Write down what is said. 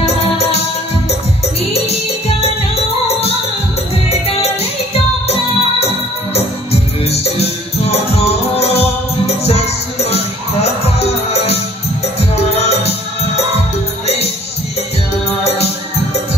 Nini ganao ang gwdalwi tongna.